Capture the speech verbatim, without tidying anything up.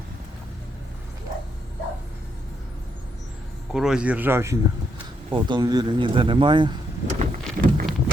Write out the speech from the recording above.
Корозії, ржавчини по автомобілю ніде немає.